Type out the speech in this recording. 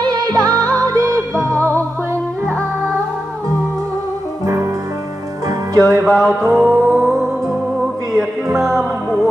Đã đi vào quên lãng. Trời vào thu Việt Nam.